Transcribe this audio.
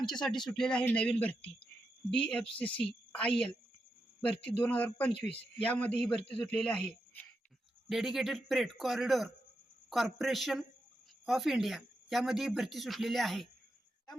तुमच्यासाठी सुटलेली आहे नवीन भरती, DFCCIL भरती 2025. यामध्ये ही भरती सुटलेली आहे. Dedicated Freight Corridor Corporation of India यामध्ये ही भरती सुटलेली आहे.